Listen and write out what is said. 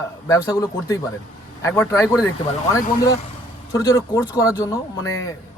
ব্যবসাগুলো করতেই পারেন, একবার ট্রাই করে দেখতে পারেন। অনেক বন্ধুরা ছোটো ছোটো কোর্স করার জন্য মানে।